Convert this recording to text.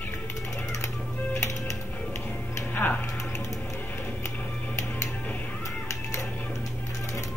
Ah.